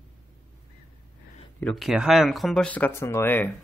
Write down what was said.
이렇게 하얀 컨버스 같은 거에.